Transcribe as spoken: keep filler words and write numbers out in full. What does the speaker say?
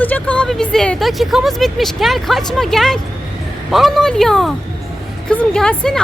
Alacak abi bizi. Dakikamız bitmiş. Gel, kaçma gel. Banu Alya. Kızım gelsene.